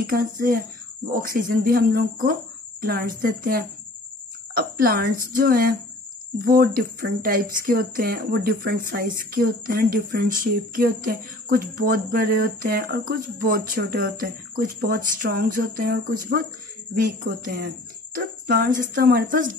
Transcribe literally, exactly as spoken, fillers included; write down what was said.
कहाँ से है? वो ऑक्सीजन भी हम लोग को प्लांट्स देते हैं। अब प्लांट्स जो हैं वो डिफरेंट टाइप्स के होते हैं, वो डिफरेंट साइज के होते हैं, डिफरेंट शेप के होते हैं। कुछ बहुत बड़े होते हैं और कुछ बहुत छोटे होते हैं, कुछ बहुत स्ट्रॉन्ग होते हैं और कुछ बहुत वीक होते हैं। तो प्लांट्स इस तरह हमारे पास।